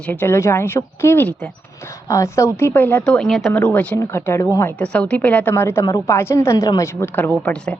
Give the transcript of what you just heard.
છે. ચલો જાણીશું કેવી રીતે. સૌથી પહેલાં તો અહીંયા તમારું વજન ઘટાડવું હોય તો સૌથી પહેલાં તમારે તમારું પાચન તંત્ર મજબૂત કરવું પડશે.